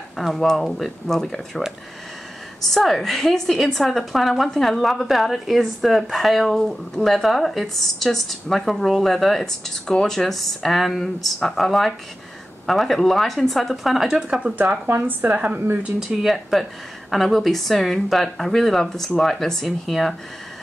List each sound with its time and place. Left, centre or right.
0.3 s a woman's voice: centre
2.6 s a woman's voice: centre
14.4 s speech: right
14.9 s speech: right
15.3 s speech: right
16.0 s a woman's voice: centre